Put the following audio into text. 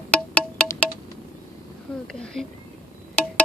Oh god.